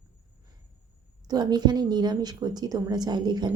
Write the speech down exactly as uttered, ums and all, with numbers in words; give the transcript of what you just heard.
তো আমি এখানে নিরামিষ করছি, তোমরা চাইলে এখানে।